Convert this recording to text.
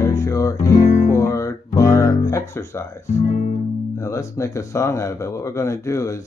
There's your E chord bar exercise. Now let's make a song out of it. What we're going to do is